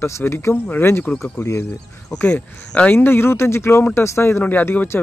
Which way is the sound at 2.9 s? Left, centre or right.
Left.